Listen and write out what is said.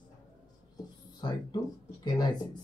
Cytokinesis.